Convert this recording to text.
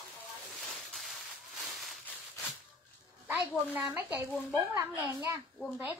Đây quần nè mấy chị, quần 45.000 nha, quần thể.